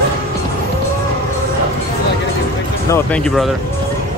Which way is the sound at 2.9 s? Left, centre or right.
Centre.